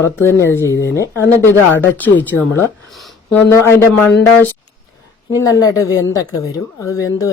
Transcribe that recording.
പുറത്ത് തന്നെ അത് ചെയ്തേനെ. എന്നിട്ട് ഇത് അടച്ച് വെച്ച് നമ്മൾ ഒന്ന് അതിന്റെ മണ്ട ഇനി നല്ലതായിട്ട് വെന്തൊക്കെ വരും. അത് വെന്ത്.